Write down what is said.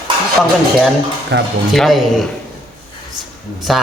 ฟังเป็นแสน ครับผม ที่ได้